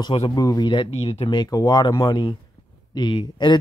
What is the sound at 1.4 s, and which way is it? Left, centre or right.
Speech, left.